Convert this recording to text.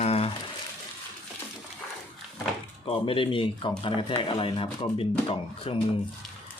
ก็ไม่ได้มีกล่องกันกระแทกอะไรนะครับ ก็เป็นกล่องเครื่องมือ